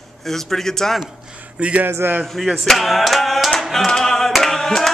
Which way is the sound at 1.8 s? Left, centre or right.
Right.